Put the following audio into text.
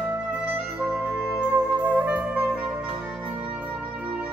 (no speech)